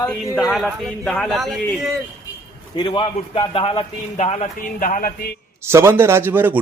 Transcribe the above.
3, 10ला 3, 10ला 3. हिरवा गुटखा 10ला 3, 10ला 3, 10ला 3. सबंध राज्यभर.